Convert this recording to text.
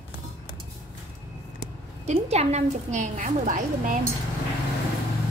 950.000 mã 17 giùm em.